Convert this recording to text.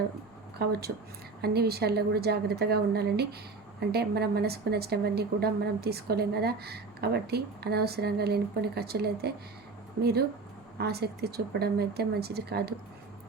కావచ్చు. అన్ని విషయాల్లో కూడా జాగ్రత్తగా ఉండాలండి. అంటే మన మనసుకు నచ్చినవన్నీ కూడా మనం తీసుకోలేం కదా. కాబట్టి అనవసరంగా లేనిపోని ఖర్చులు అయితే మీరు ఆసక్తి చూపడం అయితే మంచిది కాదు.